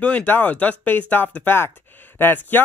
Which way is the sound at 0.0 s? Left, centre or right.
Left.